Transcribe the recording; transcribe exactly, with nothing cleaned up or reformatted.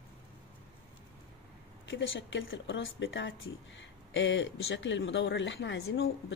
كده شكلت القراص بتاعتي بشكل المدور اللي إحنا عايزينه.